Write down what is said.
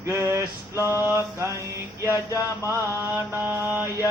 श्लोकं यजमानाय।